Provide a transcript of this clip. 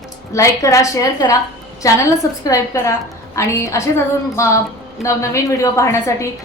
Like करा, share करा, चॅनलला सबस्क्राईब करा आणि असेच अजून नवनवीन व्हिडिओ पाहण्यासाठी.